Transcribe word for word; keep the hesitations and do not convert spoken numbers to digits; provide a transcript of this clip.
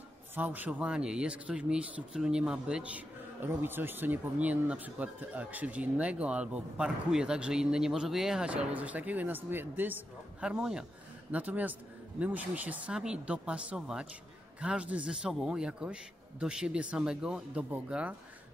Fałszowanie. Jest ktoś w miejscu, w którym nie ma być, robi coś, co nie powinien, na przykład krzywdzi innego, albo parkuje tak, że inny nie może wyjechać, albo coś takiego i następuje dysharmonia. Natomiast my musimy się sami dopasować, każdy ze sobą jakoś, do siebie samego, do Boga.